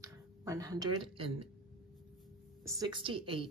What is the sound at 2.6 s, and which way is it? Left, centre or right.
Speech, centre.